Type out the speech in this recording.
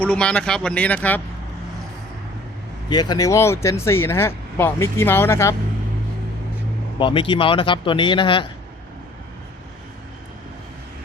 คุรุมานะครับ วันนี้นะครับ เกียร์คานิวัล Gen 4นะฮะเบาะมิกกี้เมาส์นะครับ เบาะมิกกี้เมาส์นะครับตัวนี้นะฮะ